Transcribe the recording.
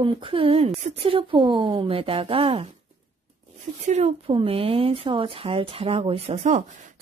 큰 스티로폼에서 잘 자라고 있어서.